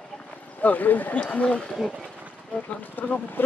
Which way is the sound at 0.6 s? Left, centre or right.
Left.